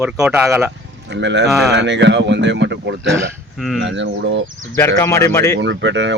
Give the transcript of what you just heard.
Workout ಆಗಲ್ಲ. ಆಮೇಲೆ ಜನನಿಗ ಒಂದೇ ಮಟ್ಟ ಕೊಡ್ತಾ ಇಲ್ಲ. ನಂಜನಗೂಡು ಬೆರ್ಕ ಮಾಡಿ ಮಾಡಿ. ಗುಂಡ್ಲುಪೇಟೆ.